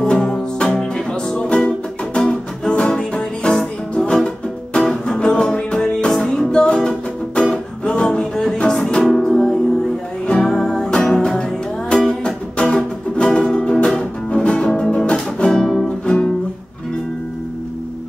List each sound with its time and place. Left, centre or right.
0.0 s music: centre
8.1 s music: centre